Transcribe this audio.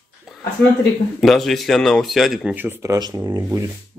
А смотри-ка. Даже если она усядет, ничего страшного не будет.